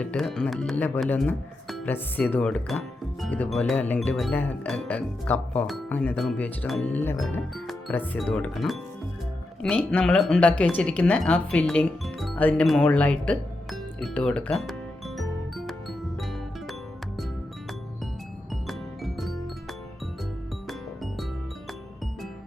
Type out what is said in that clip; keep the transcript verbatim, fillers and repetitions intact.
ഇട്ട് നല്ലപോലെ ഒന്ന് പ്രസ് ചെയ്ത് കൊടുക്കുക. ഇതുപോലെ, അല്ലെങ്കിൽ വല്ല കപ്പോ അങ്ങനെ എന്തെങ്കിലും ഉപയോഗിച്ചിട്ട് നല്ലപോലെ പ്രസ് ചെയ്ത് കൊടുക്കണം. ഇനി നമ്മൾ ഉണ്ടാക്കി വെച്ചിരിക്കുന്ന ആ ഫില്ലിങ് അതിന്റെ മുകളിലായിട്ട് ഇട്ട് കൊടുക്കുക.